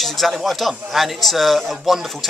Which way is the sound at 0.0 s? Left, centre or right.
Centre.